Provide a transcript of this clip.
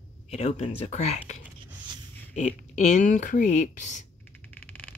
It opens a crack. It in creeps.